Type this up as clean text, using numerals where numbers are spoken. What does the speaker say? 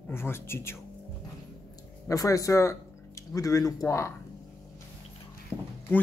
Vos studios. Mes frères et sœurs, vous devez nous croire. Pour